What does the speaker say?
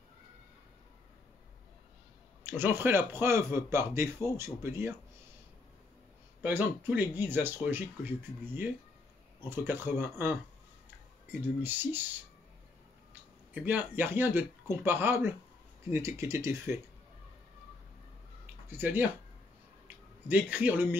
J'en ferai la preuve par défaut, si on peut dire. Par exemple, tous les guides astrologiques que j'ai publiés, entre 81 et 2006, eh bien, il n'y a rien de comparable qui n'ait été fait. C'est-à-dire, décrire le